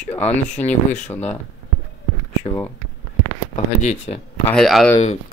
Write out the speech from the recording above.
Он еще не вышел, да? Чего? Погодите. А.